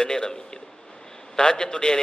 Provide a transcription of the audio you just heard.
நேரம் இருக்குது. தஹஜ்ஜத்துடைய.